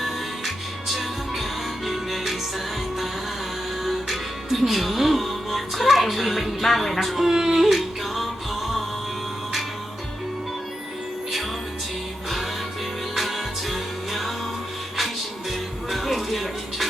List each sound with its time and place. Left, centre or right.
0.0 s music: centre
3.8 s music: centre
7.3 s a sound: centre
7.6 s music: centre
13.1 s music: centre
15.9 s music: centre